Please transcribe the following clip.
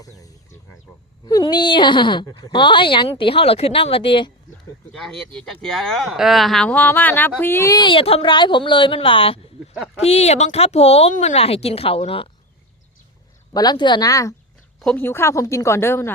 ไปให้ถือให้พร้อม เนี่ย ห่อหยังติ เฮาล่ะคือนำว่าติ อย่าเฮ็ดอีกจักเทื่อเด้อ เออ ห้ามห่อมานะพี่ อย่าทำร้ายผมเลยมันว่า พี่อย่าบังคับผมมันว่า ให้กินข้าวเนาะ บัดลางเทื่อนะ ผมหิวข้าวผมกินก่อนเด้อมันว่า